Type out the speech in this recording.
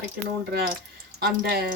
அரைக்கணுன்ற அந்த.